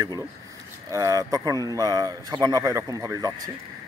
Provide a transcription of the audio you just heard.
এগুলো তখন শাবানা আপা এরকমভাবে যাচ্ছে।